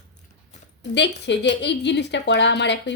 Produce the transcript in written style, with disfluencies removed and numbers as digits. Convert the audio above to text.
দেখছে যে এই জিনিসটা করা আমার একই।